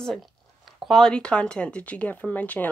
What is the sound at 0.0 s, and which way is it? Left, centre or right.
Zipper, centre.